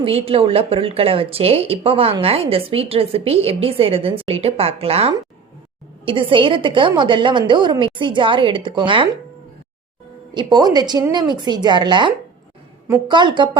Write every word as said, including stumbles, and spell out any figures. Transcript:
வீட்டில் உள்ள பொருட்களை வச்சே. இப்போ வாங்க, இந்த ஸ்வீட் ரெசிபி எப்படி செய்கிறதுன்னு சொல்லிட்டு பார்க்கலாம். இது செய்கிறதுக்கு முதல்ல வந்து ஒரு மிக்சி ஜார் எடுத்துக்கோங்க. இப்போது இந்த சின்ன மிக்சி ஜாரில் முக்கால் கப்.